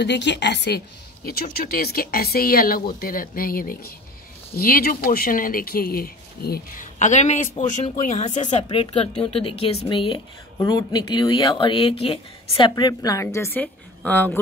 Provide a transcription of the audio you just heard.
देखिए ऐसे ये छोटे छोटे इसके ऐसे ही अलग होते रहते हैं। ये देखिए ये जो पोर्शन है, देखिए ये अगर मैं इस पोर्शन को यहाँ से सेपरेट करती हूँ तो देखिए इसमें ये रूट निकली हुई है और एक ये सेपरेट प्लांट जैसे।